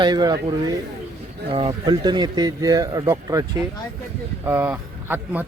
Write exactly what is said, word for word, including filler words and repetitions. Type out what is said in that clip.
काही वेळापूर्वी अ, फलटण येथे जे डॉक्टराची अ, आत्महत्या.